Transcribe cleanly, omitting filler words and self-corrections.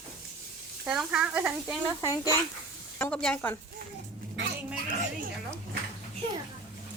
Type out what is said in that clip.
ใส่รองเท้าเอ้ยใส่กางเกงแล้วใส่กางเกงเอากับยายก่อน ไม่วิ่งไม่วิ่งไม่วิ่งเดี๋ยวล้ม